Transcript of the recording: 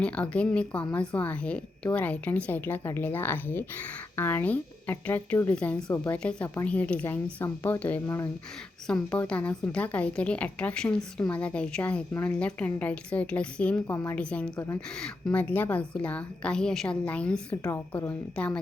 आणि अगेन मी कॉमा जो आहे तो राईट हँड साईडला काढलेला आहे आणि अट्रॅक्टिव्ह डिझाईनसोबतच आपण ही डिझाईन संपवतो आहे, म्हणून संपवतानासुद्धा काहीतरी अट्रॅक्शन्स तुम्हाला द्यायचे आहेत, म्हणून left and right साईडला same comma design करून मधल्या बाजूला काही अशा लाईन्स ड्रॉ करून त्यामध्ये.